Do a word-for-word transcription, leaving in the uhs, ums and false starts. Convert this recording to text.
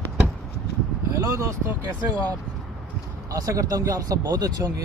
Hello दोस्तों, कैसे हो आप? आशा करता हूँ कि आप सब बहुत अच्छे होंगे।